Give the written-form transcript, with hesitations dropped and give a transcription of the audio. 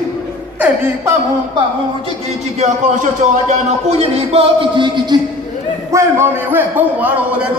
Èmi pàmò pàmò jìgìjìgì ọkọ̀ ṣoṣo àjànàkú yìí ní gbọ́ kìjìkìjì. Wẹ́ẹ̀ mọ́ mi wẹ́ẹ̀ gbóhùn àrùn lẹ́nu.